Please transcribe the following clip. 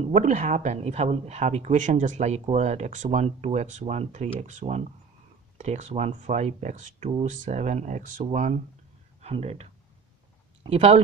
What will happen if I will have equation just like equal at x1, 2x1, 3x1, 3x1, 5x2, 7x1, 100. If I will